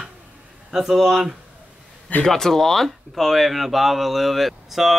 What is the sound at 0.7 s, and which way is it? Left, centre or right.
Speech, centre.